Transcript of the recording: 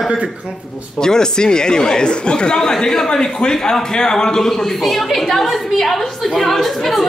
I picked a comfortable spot. You want to see me anyways. Well, because I was like, they're going to find me quick. I don't care. I want to go look for people. See, okay, that was me. I was just like, you know, I'm just going to